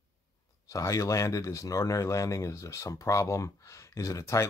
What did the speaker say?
So how you landed, is an ordinary landing, is there some problem? Is it a tight